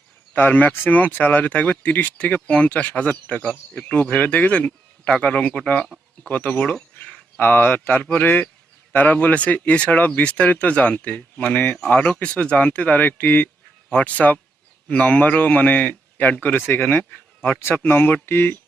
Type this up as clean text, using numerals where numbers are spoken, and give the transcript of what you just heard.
তার maximum salary থাকবে 30 থেকে 50 হাজার টাকা। একটু ভেবে দেখেছেন টাকার অঙ্কটা কত বড়? আর তারপরে তারা বলেছে, এছাড়াও বিস্তারিত জানতে, মানে আরও কিছু জানতে তারা একটি হোয়াটসঅ্যাপ নম্বরও মানে অ্যাড করেছে এখানে। হোয়াটসঅ্যাপ নম্বরটি।